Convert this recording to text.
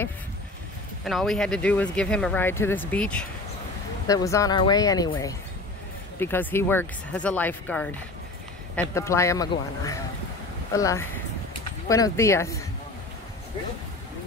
And all we had to do was give him a ride to this beach that was on our way anyway, because he works as a lifeguard at the Playa Maguana. Hola. Buenos dias.